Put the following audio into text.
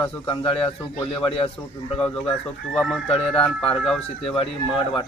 असो, कंजाळे असो, कोल्हेवाडी असो, पिंपळगाव जोगा असो किंवा मग तळेरान, पारगाव, सीतेवाडी, मड,